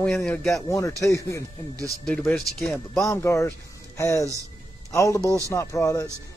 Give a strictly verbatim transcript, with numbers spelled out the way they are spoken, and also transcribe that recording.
In and got one or two and, and just do the best you can. But Bomgaars has all the bull snot products.